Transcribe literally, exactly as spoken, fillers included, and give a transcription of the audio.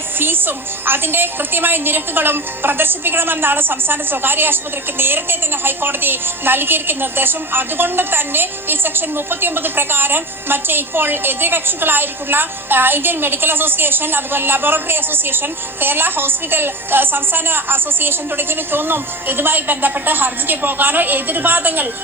ഫീസും അതിന്റെ കൃത്യമായ നിരക്കുകളും പ്രദർശിപ്പിക്കണമെന്നാണ് സംസ്ഥാന സ്വകാര്യ ആശുപത്രിക്ക് നേരത്തെ തന്നെ ഹൈക്കോടതി നൽകിയിരിക്കുന്ന നിർദ്ദേശം. അതുകൊണ്ട് തന്നെ ഈ സെക്ഷൻ മുപ്പത്തിയൊമ്പത് പ്രകാരം മറ്റ് ഇപ്പോൾ എതിർകക്ഷികളായിരിക്കുന്ന ആ, Indian medical association, അതുപോലെ laboratory association, Kerala hospital ആ, സംസ്ഥാന അസോസിയേഷൻ തുടങ്ങിയവയ്ക്കൊന്നും ഇതുമായി ബന്ധപ്പെട്ട് ഹർജിക്ക് പോകാനോ എതിർവാദങ്ങൾ.